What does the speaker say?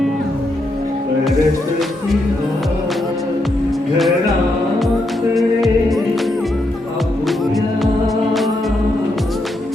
परत घराकडे आपुल्या.